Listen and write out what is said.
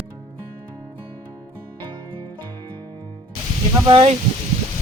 Okay, bye-bye.